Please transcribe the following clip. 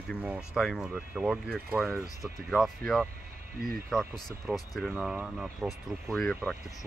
Vidimo šta ima od arheologije, koja je stratigrafija i kako se prostire na prostoru koji je praktično.